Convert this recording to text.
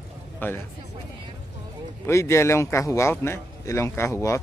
Olha. O ideal é um carro alto, né? Ele é um carro alto.